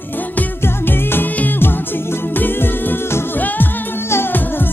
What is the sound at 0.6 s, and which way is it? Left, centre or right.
Music, left.